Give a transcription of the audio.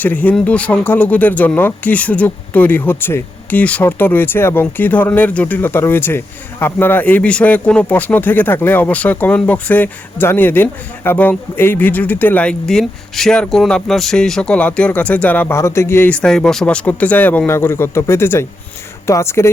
হিন্দু সংখ্যালঘুদের জন্য কি সুযোগ তৈরি হচ্ছে, কি শর্ত রয়েছে এবং কি ধরনের জটিলতা রয়েছে। আপনারা এই বিষয়ে কোনো প্রশ্ন থেকে থাকলে অবশ্যই কমেন্ট বক্সে জানিয়ে দিন এবং এই ভিডিওটিতে লাইক দিন, শেয়ার করুন আপনার সেই সকল আত্মীয়র কাছে যারা ভারতে গিয়ে স্থায়ী বসবাস করতে চায় এবং নাগরিকত্ব পেতে চায়। তো আজকের এই